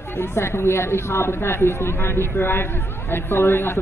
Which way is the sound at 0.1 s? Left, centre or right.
Left.